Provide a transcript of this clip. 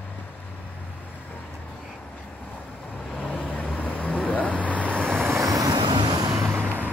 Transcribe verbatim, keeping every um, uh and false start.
Look at that.